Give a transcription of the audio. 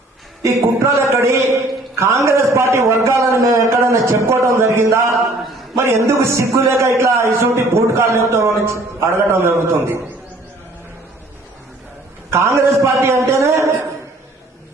ఈ కుట్రలు ఎక్కడి? కాంగ్రెస్ పార్టీ వర్గాలను మేము ఎక్కడైనా చెప్పుకోవటం జరిగిందా? మరి ఎందుకు సిగ్గు లేక ఇట్లా ఇటువంటి బూటకాలు చెప్తామని అడగటం జరుగుతుంది. కాంగ్రెస్ పార్టీ అంటేనే.